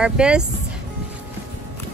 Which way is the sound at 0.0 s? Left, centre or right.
Centre.